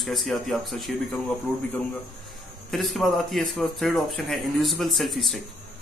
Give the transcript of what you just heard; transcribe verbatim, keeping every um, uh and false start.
कैसी आती है, आपके साथ शेयर भी करूंगा, अपलोड भी करूंगा। फिर इसके बाद आती है, इसके बाद थर्ड ऑप्शन है invisible selfie stick.